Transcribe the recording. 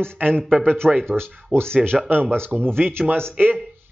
and Perpetrators, ou seja, ambas como vítimas e